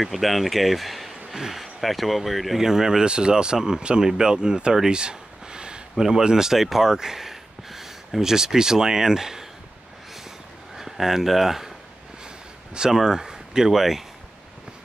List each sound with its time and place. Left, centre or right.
0.0 s speech: centre
2.6 s speech: centre
4.9 s a sound: right
6.0 s speech: centre
10.8 s speech: centre
12.7 s speech: centre